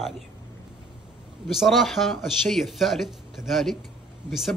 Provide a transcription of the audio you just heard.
عالية. بصراحة الشيء الثالث كذلك بسبب.